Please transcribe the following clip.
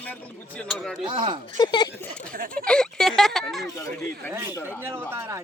நேரத்துல குச்சி என்ன? தண்ணி ஊத்தாத, தண்ணி ஊத்தாத.